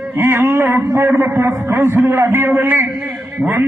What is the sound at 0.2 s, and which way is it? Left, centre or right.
A man's voice, right.